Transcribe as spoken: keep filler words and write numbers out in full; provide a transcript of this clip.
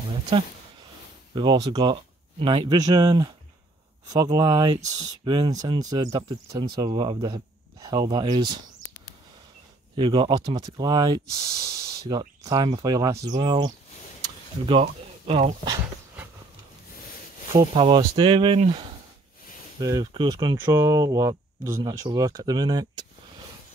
Later. We've also got night vision, fog lights, rain sensor, adaptive sensor, whatever the hell that is. You've got automatic lights, you've got timer for your lights as well. You've got, well, full power steering with cruise control, what doesn't actually work at the minute.